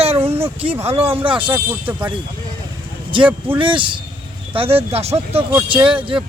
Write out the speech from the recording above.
আর অন্য কি ভালো আমরা আশা করতে পারি? যে পুলিশ তাদের দাসত্ব করছে, যে।